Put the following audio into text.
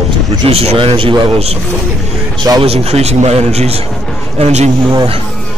Reduces your energy levels. So I was increasing my energy more.